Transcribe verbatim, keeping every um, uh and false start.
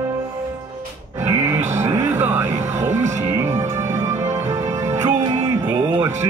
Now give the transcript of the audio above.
与时代同行，中国之。